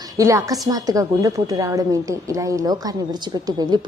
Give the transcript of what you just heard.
ఇలా అకస్మాత్తుగా గుండెపోటు రావడం ఏంటి, ఇలా ఈ లోకాన్ని విడిచిపెట్టి వెళ్ళి.